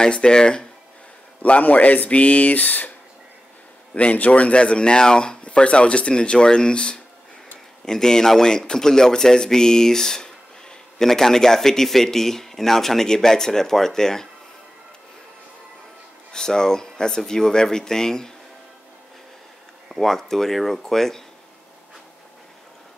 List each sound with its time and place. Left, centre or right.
0.1 s speech: left
1.4 s speech: left
3.9 s speech: left; by 14.2 s centre
16.3 s speech: centre
19.9 s speech: centre